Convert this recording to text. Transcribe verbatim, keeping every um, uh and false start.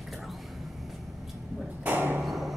Girl.